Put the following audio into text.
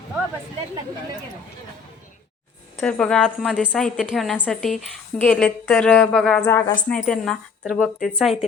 तर बघा, आतमध्ये साहित्य ठेवण्यासाठी गेलेत, तर बघा जागाच नाही त्यांना. तर बघते साहित्य.